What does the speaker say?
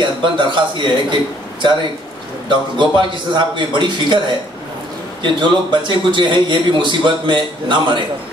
अदबन दरख्वास्त ये है कि चारे डॉक्टर गोपाल कृष्ण साहब को ये बड़ी फिक्र है कि जो लोग बचे कुचे हैं ये भी मुसीबत में ना मरे।